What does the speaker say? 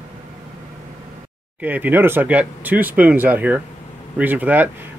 Okay, if you notice, I've got two spoons out here. Reason for that,